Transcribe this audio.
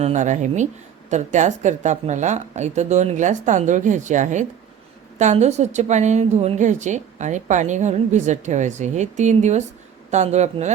बनवणार आहे मी. तर त्याचकरिता आपल्याला इथं 2 ग्लास तांदूळ घ्यायचे आहेत. तांदूळ स्वच्छ पाण्याने धुवून घ्यायचे आणि पाणी घालून भिजत ठेवायचे. हे 3 दिवस तांदूळ आपल्याला.